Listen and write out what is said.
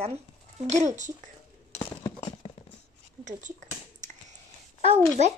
Drucik. Drucik. Ołówek.